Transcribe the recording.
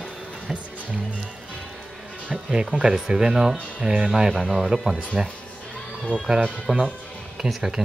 はい、今回ですね、上の前歯の6本ですね。ここからここの犬歯から犬